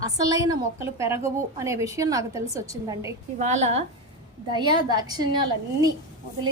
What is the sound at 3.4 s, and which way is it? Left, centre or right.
A woman's voice, right.